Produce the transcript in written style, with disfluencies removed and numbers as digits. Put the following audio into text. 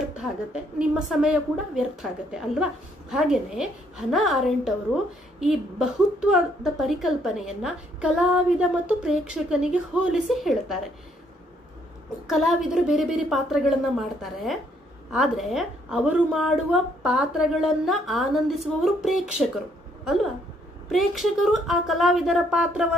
ವ್ಯರ್ಥ ಆಗುತ್ತೆ, ನಿಮ್ಮ ಸಮಯ ಕೂಡ ವ್ಯರ್ಥ ಆಗುತ್ತೆ ಅಲ್ವಾ? ಹಾಗೆಯೇ ಹನಾ ಆರೆಂಟ್ ಅವರು ಈ ಬಹುತ್ವದ ಪರಿಕಲ್ಪನೆಯನ್ನ ಕಲಾವಿದ ಮತ್ತು ಪ್ರೇಕ್ಷಕನಿಗೆ ಹೋಲಿಸಿ ಹೇಳ್ತಾರೆ. ಕಲಾವಿದರು ಬೇರೆ ಬೇರೆ ಪಾತ್ರಗಳನ್ನು ಮಾಡ್ತಾರೆ, ಆದರೆ ಅವರು ಮಾಡುವ ಪಾತ್ರಗಳನ್ನು ಆನಂದಿಸುವವರು ಪ್ರೇಕ್ಷಕರು ಅಲ್ವಾ? ಪ್ರೇಕ್ಷಕರು ಆ ಕಲಾವಿದರ ಪಾತ್ರವನ್ನು.